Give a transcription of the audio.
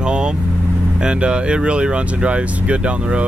Home, and it really runs and drives good down the road.